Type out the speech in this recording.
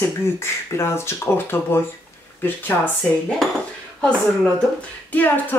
Büyük, birazcık orta boy bir kaseyle hazırladım. Diğer